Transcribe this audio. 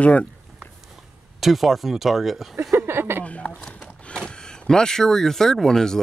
Aren't too far from the target. I'm not sure where your third one is though.